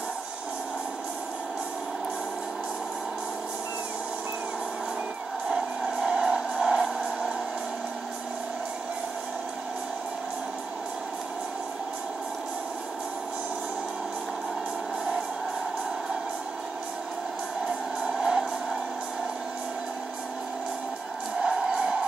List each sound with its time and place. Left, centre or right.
5.9 s music: right
18.0 s music: centre
21.4 s a sound: centre